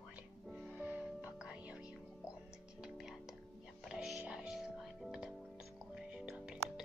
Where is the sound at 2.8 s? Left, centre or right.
Centre.